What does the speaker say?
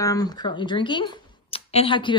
I'm currently drinking. And how cute